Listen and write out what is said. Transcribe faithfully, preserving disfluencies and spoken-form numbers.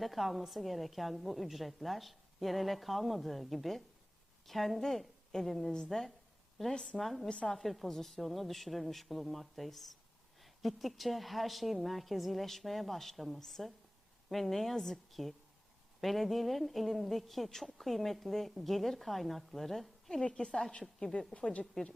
Kalması gereken bu ücretler yerele kalmadığı gibi kendi evimizde resmen misafir pozisyonuna düşürülmüş bulunmaktayız. Gittikçe her şeyin merkezileşmeye başlaması ve ne yazık ki belediyelerin elindeki çok kıymetli gelir kaynakları, hele ki Selçuk gibi ufacık bir